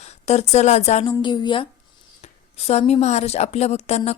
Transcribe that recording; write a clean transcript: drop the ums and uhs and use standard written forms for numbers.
तर चला जाणून घेऊया स्वामी महाराज आपल्या भक्तांना.